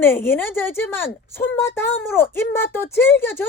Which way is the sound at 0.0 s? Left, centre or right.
Centre.